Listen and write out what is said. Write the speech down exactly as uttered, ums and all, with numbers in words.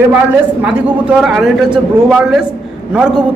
বার্লেস মাদি কবুতর, আর এটা হচ্ছে ব্লু বার্লেস নর কবুতর।